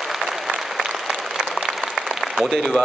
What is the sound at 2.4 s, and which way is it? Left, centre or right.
Speech, centre.